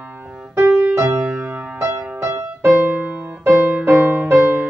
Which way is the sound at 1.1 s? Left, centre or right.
Right.